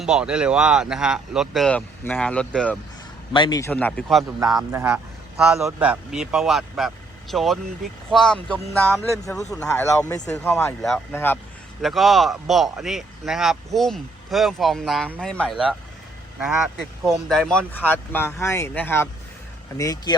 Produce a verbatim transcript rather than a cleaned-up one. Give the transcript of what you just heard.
บอกได้เลยว่านะฮะรถเดิมนะฮะรถเดิมไม่มีชนหนักพลิกคว่ำจมน้ำนะฮะถ้ารถแบบมีประวัติแบบชนพลิกคว่ำจมน้ำเล่นชำรุดสูญหายเราไม่ซื้อเข้ามาอยู่แล้วนะครับ แล้วก็เบาะนี่นะครับหุ้มเพิ่มฟองน้ำให้ใหม่แล้ว นะฮะติดโคม diamond cut มาให้นะครับ อันนี้เกียร์